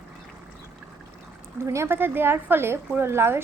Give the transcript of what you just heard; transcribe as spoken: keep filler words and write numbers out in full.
ধনিয়া পাতা দেওয়ার ফলে পুরো লাউয়ের।